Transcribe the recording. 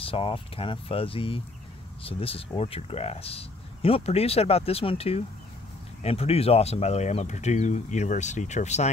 Soft, kind of fuzzy. So this is orchardgrass. You know what Purdue said about this one too? And Purdue's awesome, by the way. I'm a Purdue University turf science.